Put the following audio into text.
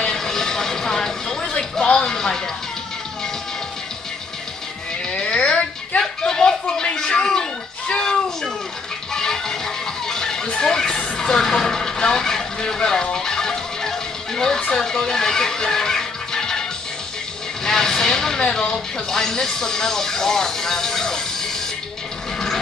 Enemies a bunch of times. It's always like falling to my death. Get them off of me, shoo! Shoo! Just hold circle, don't move at all. If you hold circle, you'll make it through. Now stay in the middle, because I missed the middle bar last time.